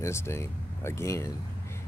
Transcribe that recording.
Instinct again.